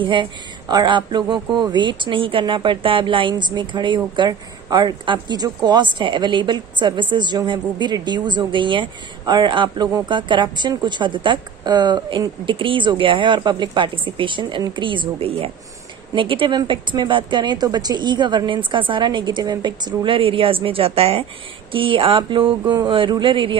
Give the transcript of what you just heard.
है और आप लोगों को वेट नहीं करना पड़ता अब लाइंस में खड़े होकर, और आपकी जो कॉस्ट है, अवेलेबल सर्विसेज जो हैं वो भी रिड्यूस हो गई हैं और आप लोगों का करप्शन कुछ हद तक डिक्रीज हो गया है और public participation increase हो गई है। नेगेटिव इम्पैक्ट्स में बात करें तो बच्चे ई गवर्नेंस का सारा negative impact rural areas में जाता है कि आप लोग रूरल एरिया।